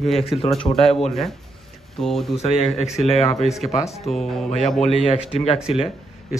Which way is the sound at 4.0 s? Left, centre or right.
Centre.